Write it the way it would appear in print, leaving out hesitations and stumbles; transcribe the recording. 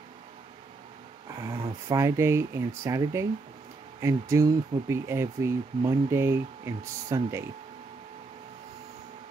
Friday and Saturday, and Dune will be every Monday and Sunday.